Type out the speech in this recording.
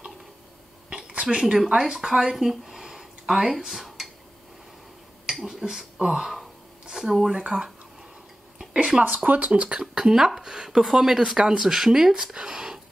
Zwischen dem eiskalten Eis. Das ist oh, so lecker. Ich mach's kurz und knapp, bevor mir das Ganze schmilzt.